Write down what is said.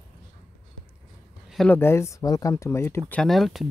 Hello guys, welcome to my YouTube channel.